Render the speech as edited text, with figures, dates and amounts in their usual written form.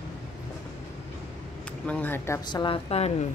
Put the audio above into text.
Menghadap selatan.